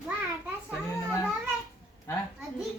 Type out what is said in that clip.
ಸರಿ. ಹಾ.